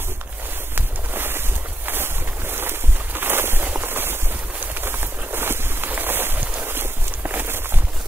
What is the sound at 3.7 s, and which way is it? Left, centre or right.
Firecracker, right.